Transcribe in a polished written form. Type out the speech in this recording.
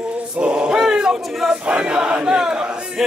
Phila Phumla, phila.